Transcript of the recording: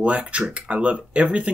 Electric. I love everything.